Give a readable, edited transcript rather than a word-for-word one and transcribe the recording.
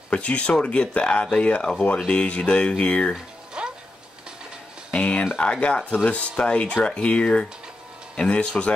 But you sort of get the idea of what it is you do here. And I got to this stage right here, and this was